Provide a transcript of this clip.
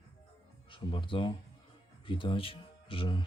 Proszę bardzo, widać, że